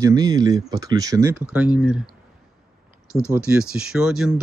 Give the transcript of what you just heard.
Или подключены, по крайней мере. Тут вот есть еще один.